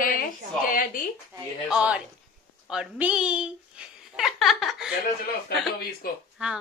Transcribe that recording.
जया दी और मी। चलो चलो काटो भी इसको। हाँ।